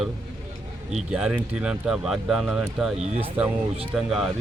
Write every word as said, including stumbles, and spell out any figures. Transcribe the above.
ఈ గ్యారంటీలంట, వాగ్దానాలంట, ఇది ఇస్తాము ఉచితంగా, అది.